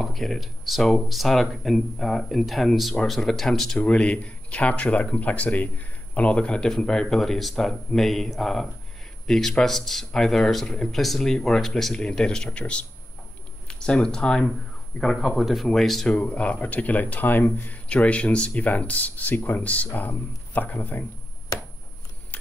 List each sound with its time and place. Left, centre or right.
0.0 s speech: centre
16.2 s speech: centre
17.8 s speech: centre